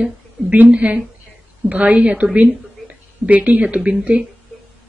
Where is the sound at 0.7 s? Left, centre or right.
Right.